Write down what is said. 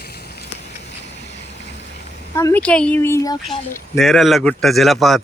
మమ్మీకి ఈ video call. నేరెళ్లగుట్ట జలపాతం.